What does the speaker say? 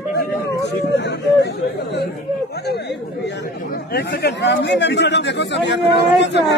एक second, family member देखो सब यार।